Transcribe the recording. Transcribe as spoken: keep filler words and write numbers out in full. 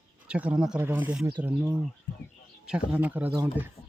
चक्रा नकरा जाऊन द्या मित्रांनो, चक्रा नकरा जाऊन द्या.